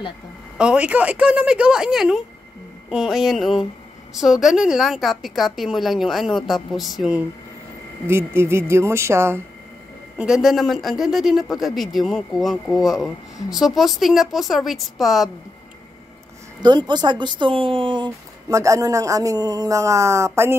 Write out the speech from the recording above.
To. Oh, ikaw na may gawa niya, no? Oh, ayan, oh. So, ganun lang, copy-copy mo lang yung ano, tapos yung video mo siya. Ang ganda naman, ang ganda din na pagka-video mo, kuhang-kuha, oh. So, posting na po sa Rich Pub. Doon po sa gustong mag-ano ng aming mga paninda.